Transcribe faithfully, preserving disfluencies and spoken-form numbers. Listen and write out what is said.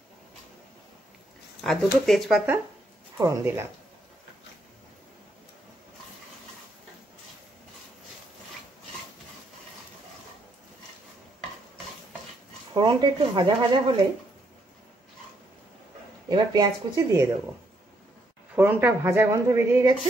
আর দুটো তেজপাতা ফোড়ন দিলাম। ফোড়নটা একটু ভাজা ভাজা হলে এবার পেঁয়াজ কুচি দিয়ে দেবো। ফোড়নটা ভাজা গন্ধ বেরিয়ে গেছে।